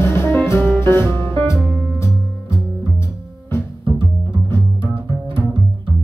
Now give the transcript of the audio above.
(no speech)